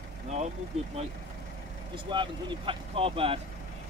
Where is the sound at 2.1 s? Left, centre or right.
Centre.